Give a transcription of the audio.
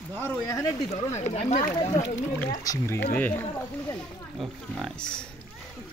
চিংড়ি রে, নাইস।